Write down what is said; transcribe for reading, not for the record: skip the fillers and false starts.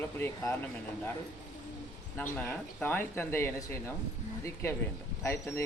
சொல்லக்கூடிய காரணம் என்னென்றால், நம்ம தாய் தந்தை என்ன செய்யணும்? மதிக்க வேண்டும். தாய் தந்தை.